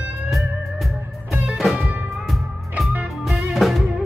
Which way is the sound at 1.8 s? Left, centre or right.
Right.